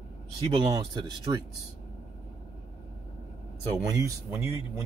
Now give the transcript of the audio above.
She belongs to the streets. So when you